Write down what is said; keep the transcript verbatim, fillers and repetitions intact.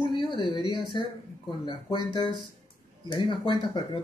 Junio deberían ser con las cuentas, las mismas cuentas para que no